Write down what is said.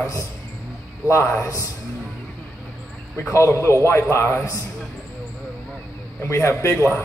Lies. We call them little white lies. And we have big lies.